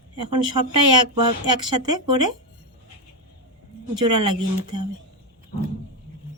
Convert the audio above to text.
এখন সবটাই একসাথে করে জোড়া লাগিয়ে নিতে হবে।